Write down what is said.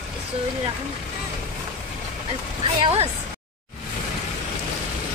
यसो राखौँ, अलिक माया होस्।